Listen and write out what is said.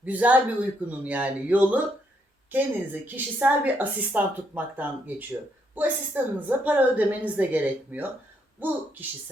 Güzel bir uykunun yani yolu kendinize kişisel bir asistan tutmaktan geçiyor. Bu asistanınıza para ödemeniz de gerekmiyor. Bu kişisel.